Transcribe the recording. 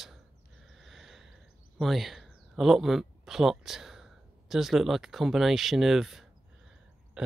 My allotment plot does look like a combination of